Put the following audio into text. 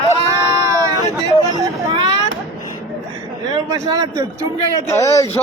চুমকে গেছে। এই।